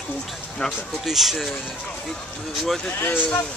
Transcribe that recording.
Komt. Oké. Dat is, hoe heet het?